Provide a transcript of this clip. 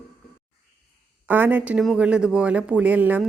ആ നെറ്റിന് മുകളിൽ ഇതുപോലെ പുളിയെല്ലാം